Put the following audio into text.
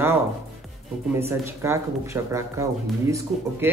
Ó. Vou começar de cá, que eu vou puxar pra cá o risco, ok?